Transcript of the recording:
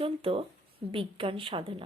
চলত বিজ্ঞান সাধনা।